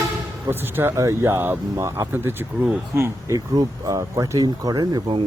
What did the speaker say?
প্রসেসটা আপনাদের যে গ্রুপ, এই গ্রুপ কয়টা ইন করেন এবং